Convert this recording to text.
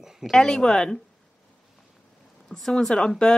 Ellie won. Someone said I'm